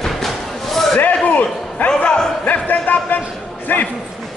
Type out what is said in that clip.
Sehr gut. Hands up. Left hand up and safe.